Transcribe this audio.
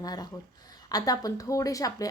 आहोत. आता आपण थोडेसे आपले.